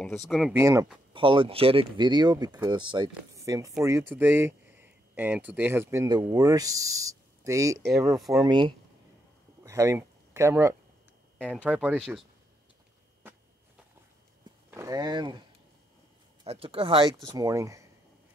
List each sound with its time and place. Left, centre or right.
0.3 s speech: centre
9.6 s a sound: centre
11.3 s speech: centre
14.7 s speech: centre
16.4 s speech: right